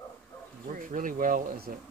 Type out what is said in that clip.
It works really well as a